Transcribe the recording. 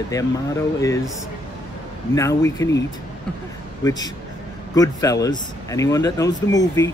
Their motto is, now we can eat, which Goodfellas, anyone that knows the movie.